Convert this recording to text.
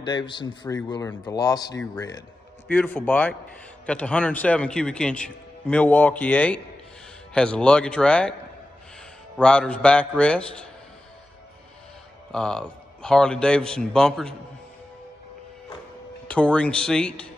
Davidson Freewheeler in Velocity Red. Beautiful bike. Got the 107 cubic inch Milwaukee 8. Has a luggage rack, rider's backrest, Harley Davidson bumpers, touring seat.